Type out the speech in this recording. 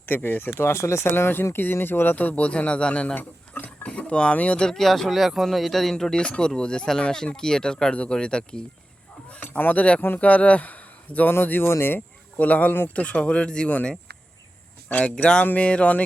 দেখতে পেয়েছে। তো আসলে স্যালো মেশিন কী জিনিস ওরা তো বোঝে না, জানে না। তো আমি ওদেরকে আসলে এখন এটার ইন্ট্রোডিউস করব যে স্যালো মেশিন কী, এটার কার্যকারিতা কী। আমাদের এখনকার জনজীবনে, কোলাহলমুক্ত শহরের জীবনে গ্রামের অনেক।